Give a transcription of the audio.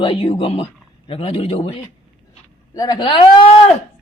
આવી ગયું ગામમાં. રખલા જોડે જવું પડે. લે રખલા.